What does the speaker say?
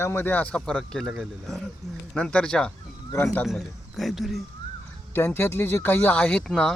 त्यामध्ये असा फरक केला गेलेला आहे नंतरच्या ग्रंथांमध्ये. काहीतरी. त्यांच्यातले जे काही आहेत ना.